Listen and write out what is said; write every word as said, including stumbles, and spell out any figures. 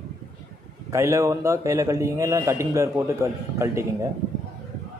கையில் வந்தால் கையில் கழட்டிக்கிங்க, இல்லை கட்டிங் பிளேயர் போட்டு கழ கழட்டிக்கிங்க.